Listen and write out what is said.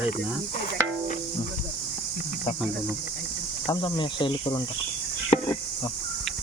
आहेत ना. टाकून बघू. थांब थांब, मी सेल करून टाकतो.